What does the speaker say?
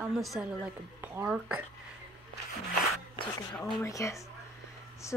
Almost sounded like a bark. Took it home, I guess. So.